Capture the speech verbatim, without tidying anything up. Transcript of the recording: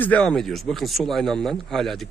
Biz devam ediyoruz. Bakın sol aynamdan hala